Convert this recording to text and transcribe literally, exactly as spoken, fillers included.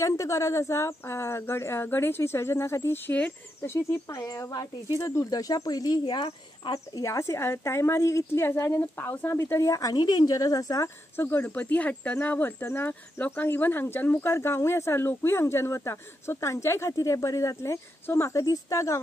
अत्यंत गरज आसा गणेश विसर्जना खातीर शेड. तशीच ही पांय वाटेची जर दुर्दशा पयली ह्या आत ह्या टायमार ही इतली आसा आनी पावसा भितर ह्या आनी डेंजरस आसा. सो गणपती हाडटना व्हरतना लोकांक इवन हांगच्यान मुखार गांवूय आसा, लोकूय हांगच्यान वता, सो तांच्याय खातीर हें बरें जातलें. सो म्हाका दिसता गांवां.